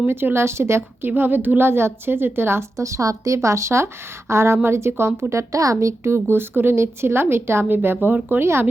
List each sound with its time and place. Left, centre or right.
0.1 s a woman's voice: right
2.7 s a woman's voice: right
5.3 s a woman's voice: right
5.7 s a woman's voice: right
8.4 s a woman's voice: right